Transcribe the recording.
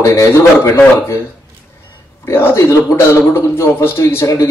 எதிர்பார்ப்பு என்னவா இருக்கு? எப்படியாவது இதில் போட்டு அதில் போட்டு கொஞ்சம் first week second week.